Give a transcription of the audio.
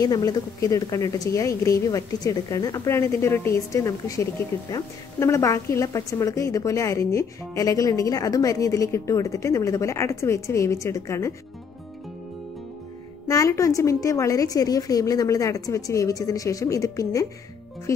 നമ്മളിത് കുക്ക് ചെയ്തെടുക്കുകയാണ് കേട്ടോ ചെയ്യുക. ഈ ഗ്രേവി വറ്റിച്ചെടുക്കുകയാണ്. അപ്പോഴാണ് ഇതിന്റെ ഒരു ടേസ്റ്റ് നമുക്ക് ശരിക്കും കിട്ടുക. നമ്മൾ ബാക്കിയുള്ള പച്ചമുളക് ഇതുപോലെ അരിഞ്ഞ് ഇലകളുണ്ടെങ്കിൽ അതും അരിഞ്ഞ് ഇതിലേക്ക് ഇട്ട് കൊടുത്തിട്ട് നമ്മളിതുപോലെ അടച്ച് വെച്ച് വേവിച്ചെടുക്കുകയാണ്. 4 to 5 minute വളരെ ചെറിയ ഫ്ലെയിമിൽ നമ്മളിത് അടച്ച് വെച്ച് വേവിച്ചതിന് ശേഷം ഇത് പിന്നെ